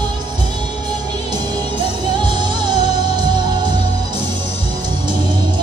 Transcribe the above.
수만 있다면.